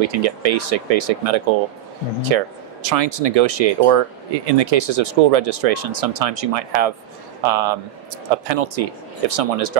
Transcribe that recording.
We can get basic, basic medical care. Trying to negotiate, or in the cases of school registration, sometimes you might have a penalty if someone is